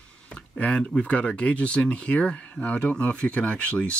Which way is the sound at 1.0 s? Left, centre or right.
Left.